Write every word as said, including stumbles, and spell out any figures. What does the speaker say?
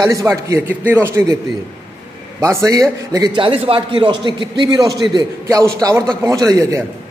चालीस वाट की है, कितनी रोशनी देती है? बात सही है, लेकिन चालीस वाट की रोशनी कितनी भी रोशनी दे, क्या उस टावर तक पहुंच रही है क्या?